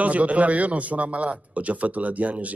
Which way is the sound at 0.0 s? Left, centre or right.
Right.